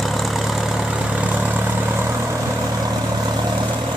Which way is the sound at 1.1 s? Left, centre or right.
Centre.